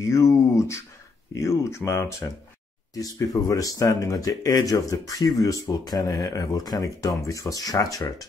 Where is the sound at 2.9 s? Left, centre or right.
Left.